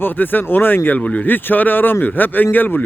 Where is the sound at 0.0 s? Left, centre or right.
Left.